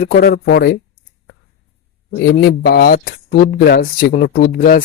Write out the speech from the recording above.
করার পরে এমনি বাথ টুথব্রাশ, যে কোনো টুথব্রাশ।